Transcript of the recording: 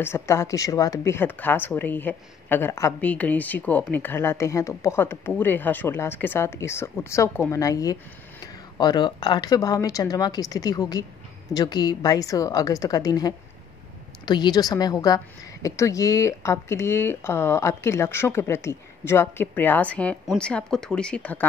सप्ताह की शुरुआत बेहद खास हो रही है। अगर आप भी गणेश जी को अपने घर लाते हैं तो बहुत पूरे हर्षोल्लास के साथ इस उत्सव को मनाइए। और आठवें भाव में चंद्रमा की स्थिति होगी जो कि 22 अगस्त का दिन है। तो ये जो समय होगा, एक तो ये आपके लिए आपके लक्ष्यों के प्रति जो आपके प्रयास हैं उनसे आपको थोड़ी सी थकान।